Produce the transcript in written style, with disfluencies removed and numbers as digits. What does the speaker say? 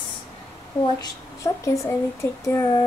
Collection showcase, and they take their.